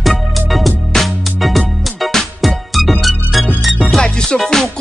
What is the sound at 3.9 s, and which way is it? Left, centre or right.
Music, centre.